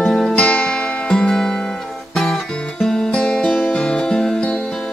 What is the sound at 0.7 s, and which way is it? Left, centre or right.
Music, centre.